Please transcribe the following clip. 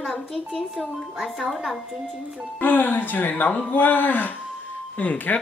Đồng 99 xu và 6 đồng 99 xu. À, trời nóng quá. Mình khát.